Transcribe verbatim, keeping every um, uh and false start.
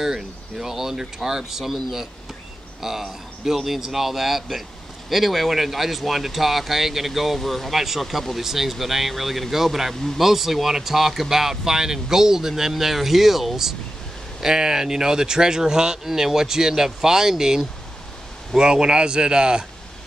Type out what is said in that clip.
And, you know, all under tarps, some in the uh, buildings and all that. But anyway, when I, I just wanted to talk, I ain't gonna go over, I might show a couple of these things, but I ain't really gonna go. But I mostly wanna talk about finding gold in them there hills and, you know, the treasure hunting and what you end up finding. Well, when I was at uh,